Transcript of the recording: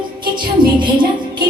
কিছু মেঘলা।